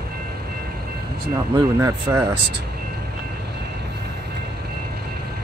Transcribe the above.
He's not moving that fast.